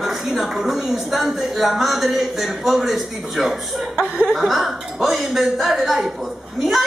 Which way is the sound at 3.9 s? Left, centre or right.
Centre.